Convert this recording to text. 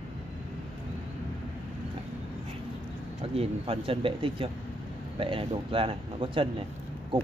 Bác nhìn phần chân bệ thích chưa? Bệ này đột ra này, nó có chân này. Cục.